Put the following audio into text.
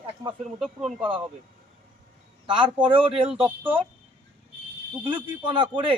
এক মাসের মধ্যে পূরণ করা হবে। তারপরেও রেল দপ্তর তুগলকিপনা করে।